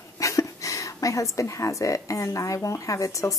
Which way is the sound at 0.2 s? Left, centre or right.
Left.